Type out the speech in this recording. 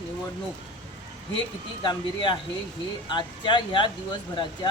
निवडणूक हे किती गांभीर्य आहे हे आजच्या ह्या दिवसभराच्या.